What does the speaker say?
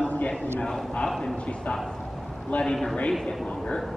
Get, up and she stops letting her reins get longer.